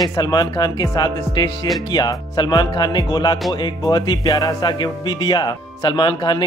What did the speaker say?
सलमान खान के साथ stage share किया। सलमान खान ने गोला को एक बहुत ही प्यारा सा गिफ्ट भी दिया। सलमान खान ने।